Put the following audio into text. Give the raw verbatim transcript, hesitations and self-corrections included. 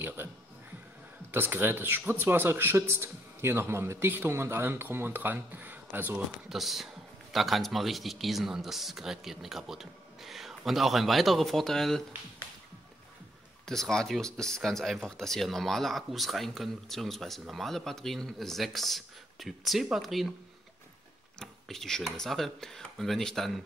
Das Gerät ist spritzwassergeschützt, hier nochmal mit Dichtung und allem drum und dran. Also das, da kann es mal richtig gießen und das Gerät geht nicht kaputt. Und auch ein weiterer Vorteil des Radios ist ganz einfach, dass hier normale Akkus rein können, beziehungsweise normale Batterien, sechs Typ C Batterien. Richtig schöne Sache. Und wenn ich dann